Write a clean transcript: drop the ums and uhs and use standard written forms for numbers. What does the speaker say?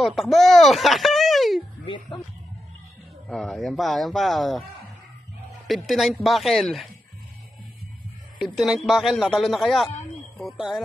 Takbo! Ah, yan pa, yan pa. 59th buckle. 59th buckle, natalo na kaya. Puta.